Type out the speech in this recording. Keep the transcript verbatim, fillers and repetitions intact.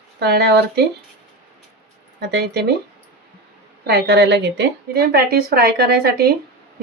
तळण्यावरती आता इथे मी फ्राय करायला घेते. इथे मी पॅटीस फ्राय करण्यासाठी.